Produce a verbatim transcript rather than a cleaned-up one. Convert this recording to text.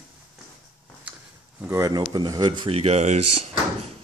I'll go ahead and open the hood for you guys.